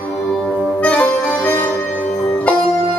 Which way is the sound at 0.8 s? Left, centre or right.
Centre.